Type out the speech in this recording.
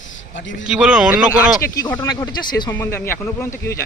কি বলবেন অন্য কোনো আজকে কি ঘটনা ঘটেছে সে সম্বন্ধে আমি এখনো পর্যন্ত কেউ জানি।